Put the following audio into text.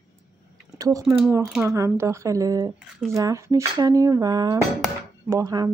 تخم مرغ ها هم داخل ظرف میشکنیم و با هم.